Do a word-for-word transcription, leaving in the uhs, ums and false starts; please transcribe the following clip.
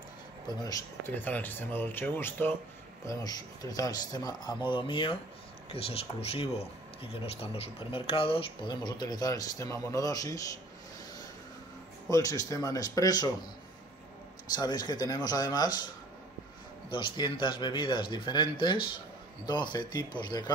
Podemos utilizar el sistema Dolce Gusto, podemos utilizar el sistema A Modo Mío, que es exclusivo y que no está en los supermercados. Podemos utilizar el sistema monodosis o el sistema Nespresso. Sabéis que tenemos además doscientas bebidas diferentes, doce tipos de café.